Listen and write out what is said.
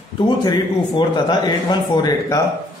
2324 तथा 8148 का।